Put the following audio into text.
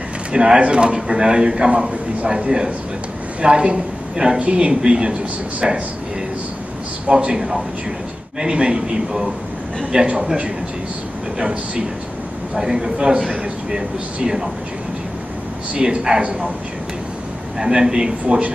As an entrepreneur, you come up with these ideas, but I think a key ingredient of success is spotting an opportunity. Many, many people get opportunities but don't see it. So I think the first thing is to be able to see an opportunity, see it as an opportunity, and then being fortunate.